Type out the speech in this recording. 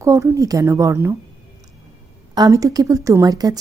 করনি কেন বর্ণ? আমি তো কেবল তোমার কাছে।